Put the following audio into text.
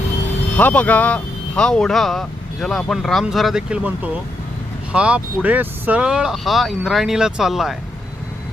हा बघा, हा ओढा ज्याला आपण रामझरा देखील म्हणतो, हा पुढे सरळ हा इंद्रायणीला चालला आहे.